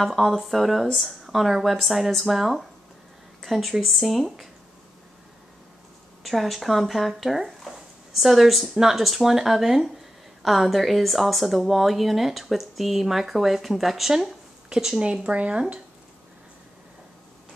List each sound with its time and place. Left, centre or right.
0.0 s speech: centre
6.2 s speech: centre
15.2 s speech: right